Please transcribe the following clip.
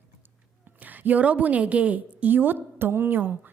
여러분에게 이웃, 동료,